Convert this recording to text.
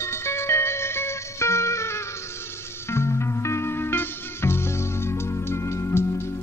(no speech)